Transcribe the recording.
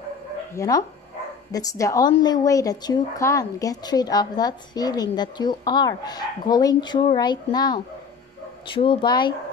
You know? That's the only way that you can get rid of that feeling that you are going through right now. Through by